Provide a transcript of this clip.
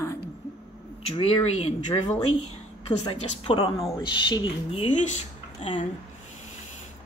dreary and drivelly, because they just put on all this shitty news and.